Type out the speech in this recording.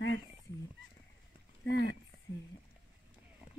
That's it. That's it.